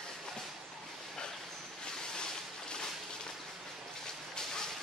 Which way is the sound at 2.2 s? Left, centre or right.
Left.